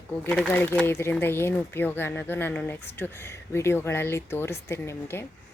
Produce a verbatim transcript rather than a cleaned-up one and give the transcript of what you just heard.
ಗಿಡಗಳಿಗೆ ಇದರಿಂದ ಏನು ಉಪಯೋಗ ಅನ್ನೋದು ನಾನು ನೆಕ್ಸ್ಟ್ ವಿಡಿಯೋಗಳಲ್ಲಿ ತೋರಿಸ್ತೀನಿ ನಿಮಗೆ.